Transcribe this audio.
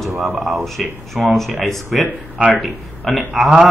જવાબ આવશે. શું આવશે? I square RT. અને આ